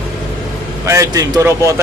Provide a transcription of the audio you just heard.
No i tym to robota.